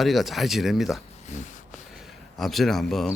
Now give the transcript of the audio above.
마리가 잘 지냅니다. 앞전에 한번.